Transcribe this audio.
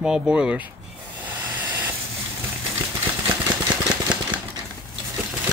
Small boilers.